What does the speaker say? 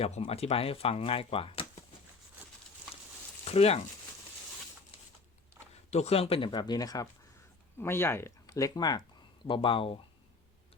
ดี๋ยวผมอธิบายให้ฟังง่ายกว่า เครื่อง ตัวเครื่องเป็นอย่างแบบนี้นะครับ ไม่ใหญ่เล็กมากเบาๆ